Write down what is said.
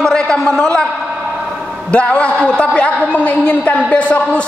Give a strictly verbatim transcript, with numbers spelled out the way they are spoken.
Mereka menolak dakwahku, tapi aku menginginkan besok lusa.